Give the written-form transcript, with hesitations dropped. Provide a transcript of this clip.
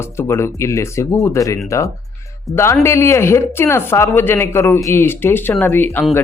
ವಸ್ತುಗಳು ಇಲ್ಲಿ ಸಿಗುವುದರಿಂದ ದಾಂಡೇಲಿಯ ಹೆಚ್ಚಿನ ಸಾರ್ವಜನಿಕರು ಈ ಸ್ಟೇಷನರಿ ಅಂಗಡಿ.